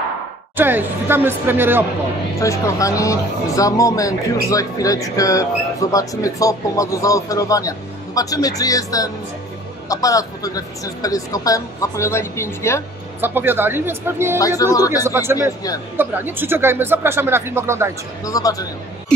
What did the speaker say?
Cześć, witamy z premiery Oppo. Cześć kochani, za moment, już za chwileczkę zobaczymy, co Oppo ma do zaoferowania. Zobaczymy, czy jest ten aparat fotograficzny z peryskopem. Zapowiadali 5G? Zapowiadali, więc pewnie jedno i Także może drugie będzie i zobaczymy. 5G. Dobra, nie przyciągajmy, zapraszamy na film, oglądajcie. Do zobaczenia.